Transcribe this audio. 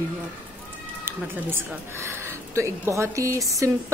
हुआ, मतलब इसका। तो एक बहुत ही सिंपल।